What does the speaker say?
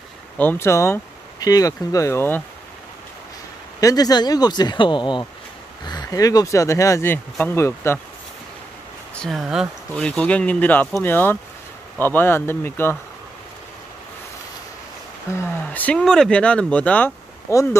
엄청 피해가 큰 거예요. 현재 시간 7시에요. 7시라도 해야지 방법이 없다. 자, 우리 고객님들 아프면 와봐야 안 됩니까? 식물의 변화는 뭐다? 온도.